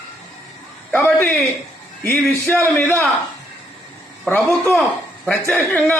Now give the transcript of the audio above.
కాబట్టి ఈ విషయాల మీద ప్రభుత్వం ప్రత్యేకంగా.